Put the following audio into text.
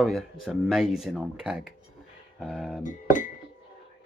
You, it's amazing on keg.